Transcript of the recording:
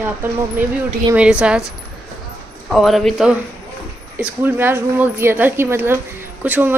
यहाँ पर मम्मी भी उठी है मेरे साथ। और अभी तो स्कूल में आज होमवर्क दिया था कि मतलब कुछ होमवर्क।